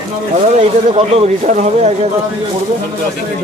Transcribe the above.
দাদা, এইটাতে কত রিটার্ন হবে? এটাতে কি করবে?